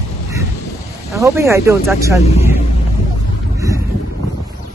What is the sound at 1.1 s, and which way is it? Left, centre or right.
Speech, centre.